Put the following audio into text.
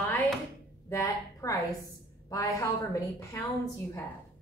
Divide that price by however many pounds you have.